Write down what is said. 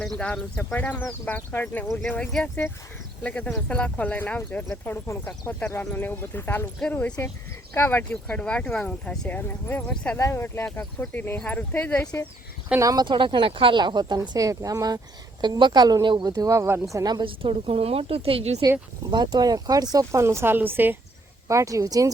લઈને જવાનું છે પડામાં. બા ખડ ને એવું લેવા ગયા છે, એટલે કે તમે સલાખો લઈને આવજો. એટલે થોડું ઘણું કાંઈક ખોતરવાનું ને એવું બધું ચાલુ કરવું છે. કા વાટ્યું ખડ વાટવાનું થશે. અને હવે વરસાદ આવ્યો એટલે આ કાંઈક ખોટીને સારું થઈ જાય છે. અને આમાં થોડા ઘણા ખાલા હોતન છે, એટલે આમાં કંઈક બકાલું ને એવું બધું વાવવાનું છે. અને આ બાજુ થોડું ઘણું મોટું થઈ ગયું છે. બા તો અહીંયા ખડ સોંપવાનું ચાલુ છે, વાટ્યું.